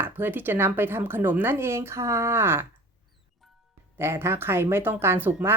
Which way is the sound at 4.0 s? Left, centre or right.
Right.